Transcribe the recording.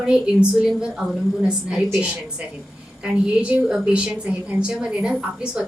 इन्सुलिनवर अवलंबून असणारे पेशंट्स आहेत, कारण हे जे पेशंट्स आहेत त्यांच्यामध्ये ना आपली स्वतः.